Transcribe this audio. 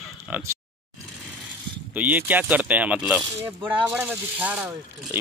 अच्छा, तो ये क्या करते हैं मतलब? ये बराबर में बिछा रहा हूँ इसको।